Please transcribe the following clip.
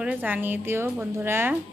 করে জানিয়ে দিও বন্ধুরা।